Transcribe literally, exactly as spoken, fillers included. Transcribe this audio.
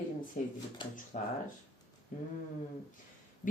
Sevgili koçlar. Hmm.